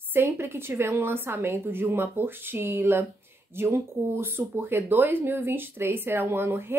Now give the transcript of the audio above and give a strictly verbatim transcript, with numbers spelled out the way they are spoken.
Sempre que tiver um lançamento de uma apostila, de um curso, porque dois mil e vinte e três será um ano